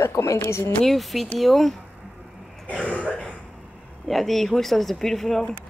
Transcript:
Welkom in deze nieuwe video. Ja, die hoest, dat is de buurvrouw.